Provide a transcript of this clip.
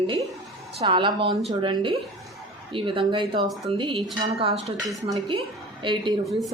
చాలా బాగుంది చూడండి. ఈ విధంగా అయితే వస్తుంది. Each one cost వచ్చేసి మనకి 80 రూపీస్.